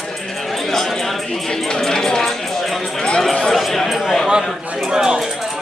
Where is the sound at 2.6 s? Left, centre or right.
Centre.